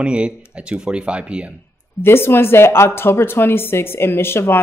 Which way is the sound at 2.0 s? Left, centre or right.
Left.